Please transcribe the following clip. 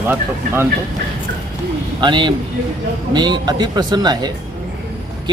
मानतो आणि मी अतिप्रसन्न आहे.